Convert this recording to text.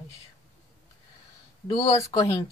Duas correntinhas.